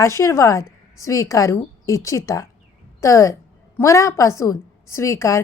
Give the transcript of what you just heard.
आशीर्वाद स्वीकारू इच्छिता, तर मनापासून स्वीकार.